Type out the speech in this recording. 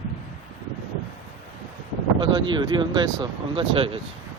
아까 니 어디 응가했어? 응가 쳐야지.